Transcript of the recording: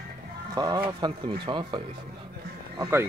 가 산뜸이처럼 쌓여 있습니다. 아까.